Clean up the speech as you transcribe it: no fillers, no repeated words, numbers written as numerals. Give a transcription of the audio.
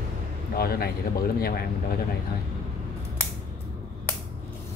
Đo chỗ này thì nó bự lắm nha các bạn, mình đo chỗ này thôi.